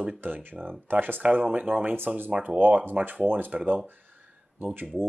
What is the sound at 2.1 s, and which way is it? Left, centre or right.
Speech, right.